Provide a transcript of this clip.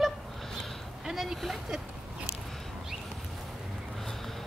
And then you collect it.